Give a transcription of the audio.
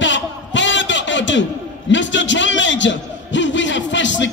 Without further ado, Mr. Drum Major, who we have freshly